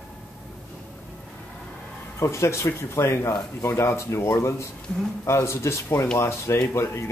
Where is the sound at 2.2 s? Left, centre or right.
Left.